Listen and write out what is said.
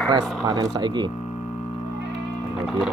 Fresh panen saiki. Tanggal piro?